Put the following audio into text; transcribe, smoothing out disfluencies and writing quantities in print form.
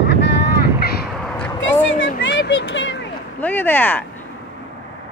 This is a baby carrot. Look at that.